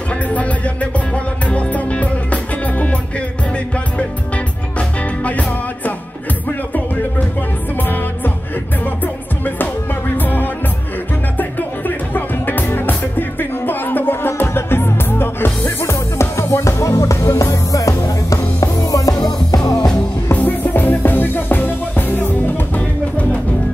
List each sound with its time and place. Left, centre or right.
1.5 s music: left
9.6 s music: left
12.1 s music: left
15.8 s music: left
20.3 s music: left
22.8 s music: left